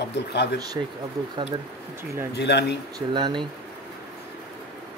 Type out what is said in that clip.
Abdul Qadir. Sheikh Abdul Qadir Jilani. Jilani.